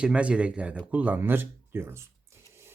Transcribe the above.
Geçirmez yeleklerde kullanılır diyoruz.